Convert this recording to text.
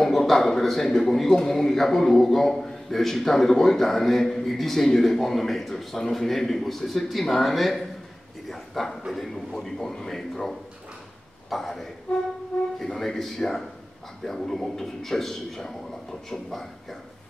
Concordato per esempio con i comuni capoluogo delle città metropolitane il disegno dei PON metro, stanno finendo in queste settimane. In realtà, vedendo un po' di PON metro, pare che non è che abbia avuto molto successo, diciamo, l'approccio barca.